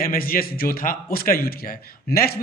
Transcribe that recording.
MSDS जो था उसका यूज किया है। नेक्स्ट।